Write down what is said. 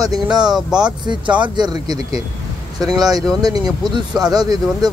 பார்த்தீங்கன்னா box charger இருக்குது இதுக்கு, சரிங்களா? இது வந்து நீங்கள் புதுசு, அதாவது இது வந்து